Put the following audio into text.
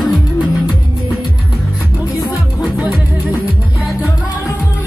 Mukisa kugwe.